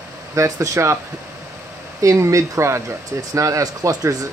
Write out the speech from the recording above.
That's the shop in mid-project. It's not as clustered